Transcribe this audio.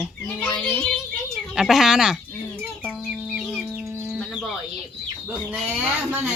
มวย อันไปหาน่ะ มันบ่อีก เบิ่งแน่มัน